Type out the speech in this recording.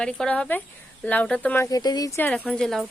করা হবে। লাউটা তো মা কেটে দিয়েছে, আর এখন যে লাউ।